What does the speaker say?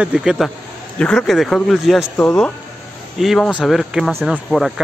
Etiqueta. Yo creo que de Hot Wheels ya es todo. Y vamos a ver qué más tenemos por acá.